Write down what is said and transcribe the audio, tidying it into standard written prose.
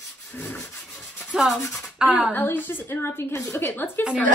So, Ellie's just interrupting Kenzie. Okay, let's get started.